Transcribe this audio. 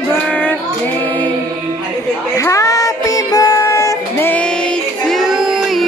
Birthday. Happy birthday to.